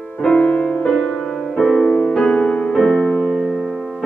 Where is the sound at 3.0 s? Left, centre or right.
Centre.